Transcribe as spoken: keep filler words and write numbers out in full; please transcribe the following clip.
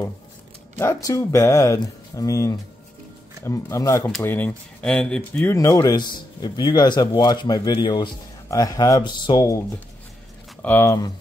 Not too bad. I mean, I'm, I'm not complaining. And if you notice, if you guys have watched my videos, I have sold um,